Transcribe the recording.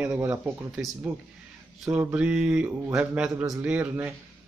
Agora há pouco no Facebook sobre o heavy metal brasileiro, né?